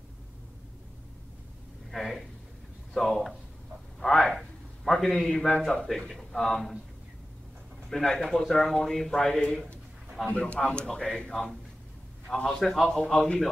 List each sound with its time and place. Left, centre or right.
1.9 s a man's voice: centre
4.0 s a sound: centre
7.9 s a man's voice: centre